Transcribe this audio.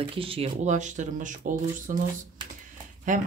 Kişiye ulaştırmış olursunuz. Hem